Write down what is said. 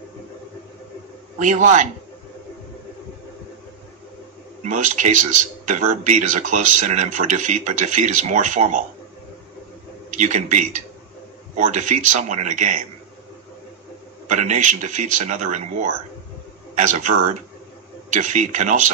We won. In most cases, the verb beat is a close synonym for defeat, but defeat is more formal. You can beat or defeat someone in a game. But a nation defeats another in war. As a verb, defeat can also